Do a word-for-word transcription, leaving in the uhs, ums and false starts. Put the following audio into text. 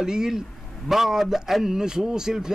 قليل بعض النصوص.